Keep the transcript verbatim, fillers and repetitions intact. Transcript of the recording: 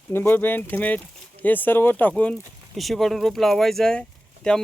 निंबोळबेंड, Thimet हे सर्व टाकून पिशवी पाडून रोप लावायचं आहे. त्यामध्ये.